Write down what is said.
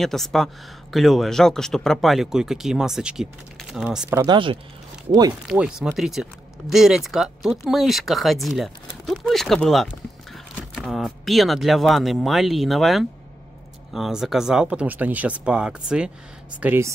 Спа клевая. Жалко, что пропали кое-какие масочки с продажи. Ой, ой, смотрите, дырочка. Тут мышка ходила. Тут мышка была. Пена для ванны малиновая. Заказал, потому что они сейчас по акции. Скорее всего,